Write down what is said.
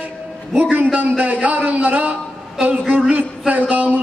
Bugünden de yarınlara özgürlük sevdamız.